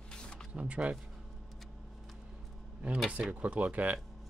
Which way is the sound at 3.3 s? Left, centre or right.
Right.